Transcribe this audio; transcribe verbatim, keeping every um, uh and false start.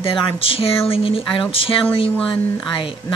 That I'm channeling any, I don't channel anyone. I